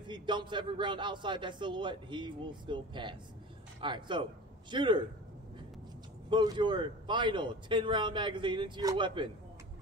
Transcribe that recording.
If he dumps every round outside that silhouette, he will still pass. All right, so shooter, load your final 10-round magazine into your weapon.